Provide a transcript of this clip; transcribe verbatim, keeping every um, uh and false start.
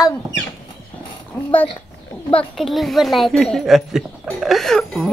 बक, बकरी बनाए थे।